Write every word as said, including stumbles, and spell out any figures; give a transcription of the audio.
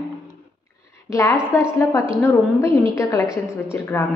Class வேர்ஸில் பார்த்தீங்கன்னா ரொம்ப யூனிக்காக கலெக்ஷன்ஸ் வச்சுருக்குறாங்க.